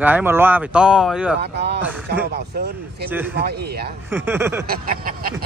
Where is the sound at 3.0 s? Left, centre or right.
Centre.